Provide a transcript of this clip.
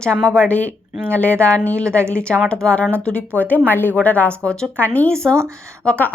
చెమ్మబడి లేదా నీళ్లు తగిలి చెమట ద్వారానో తుడిపోతే మళ్ళీ కూడా రాసుకోవచ్చు. కనీసం ఒక